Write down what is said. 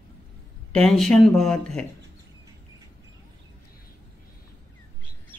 Tension बहुत है।